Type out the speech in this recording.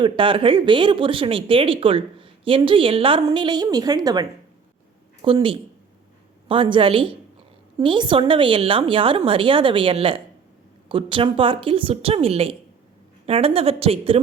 விட்டார்கள், வேறு புருஷனை தேடிக்கொள் என்று எல்லார் முன்னிலையும் இகழ்ந்தவன். குந்தி: பாஞ்சாலி, நீ சொன்னவையெல்லாம் யாரும் அறியாதவையல்ல. குற்றம் பார்க்கில் சுற்றம் இல்லை. நடந்தவற்றை.